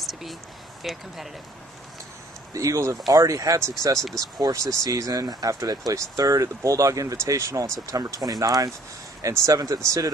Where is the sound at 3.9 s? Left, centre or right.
Centre.